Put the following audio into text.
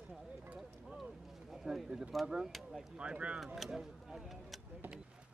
Is it 5 rounds? 5 rounds.